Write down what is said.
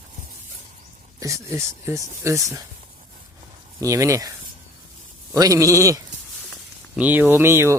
อึสอึสอึสอึส มีไหมเนี่ย โอ้ยมี มีอยู่มีอยู่